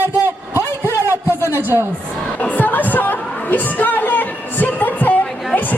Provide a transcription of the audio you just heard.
Haykırarak kazanacağız. Savaşa, işgale, şiddete, eşit.